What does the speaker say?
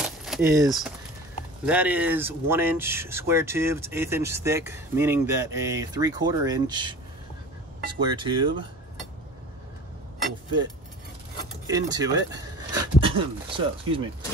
is that is 1 inch square tube. It's 1/8 inch thick, meaning that a 3/4 inch square tube will fit into it. So, excuse me.